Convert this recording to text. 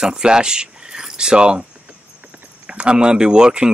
Flash. So I'm gonna be working.